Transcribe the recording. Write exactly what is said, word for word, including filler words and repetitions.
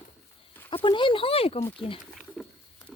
เอาเพิ่นเห็นห้อยก็เมื่อกี้นะ